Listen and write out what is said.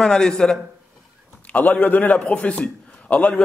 Alayhi salam. Allah lui a donné la prophétie. Allah lui